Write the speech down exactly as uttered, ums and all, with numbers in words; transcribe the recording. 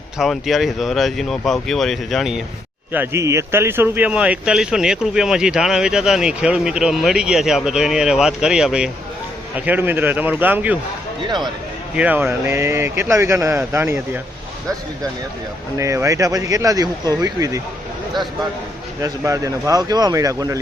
થવાની તૈયારી છે, તો હરાજીનો ભાવ કેવો રહેશે જાણીએ. જી એકતાલીસો રૂપિયામાં, એકતાલીસો ને એક રૂપિયામાં જે ધાણા વેચાતા ને એ ખેડૂત મિત્રો મળી ગયા છે આપણે, તો એની હારે વાત કરીએ આપણે. આ ખેડૂત મિત્રો, તમારું ગામ કયું? જીણાવાળી. જીણાવાળા. અને કેટલા વીઘાના ધાણી હતી આ? દસ વીઘાની હતી આપણે. અને વાઢ્યા પછી કેટલા દી હુક હુકવી હતી? દસ બાર. દસ બાર દીનો. ભાવ કેવા મળ્યા ગોંડલ?